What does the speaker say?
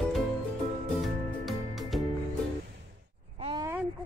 And